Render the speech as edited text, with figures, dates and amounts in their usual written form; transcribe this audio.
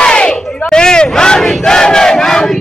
ನಾವಿದ್ದೇವೆ.